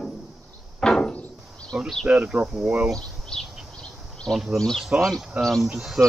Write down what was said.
I'll just add a drop of oil onto them this time, just so